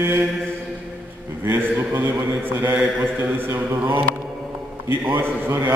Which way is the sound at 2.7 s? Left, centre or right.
Right.